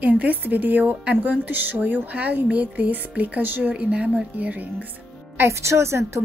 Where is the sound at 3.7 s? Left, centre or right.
Centre.